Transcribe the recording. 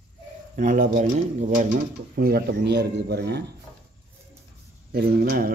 நல்லா பாருங்கள், இங்கே பாருங்கள், புனி ரெட்டை புனியாக இருக்குது பாருங்கள், தெரியுதுங்களா?